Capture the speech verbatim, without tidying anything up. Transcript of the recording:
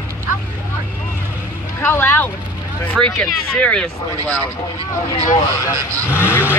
How loud? Freaking seriously loud.